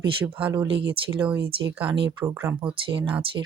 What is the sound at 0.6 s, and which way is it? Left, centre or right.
Speech, right.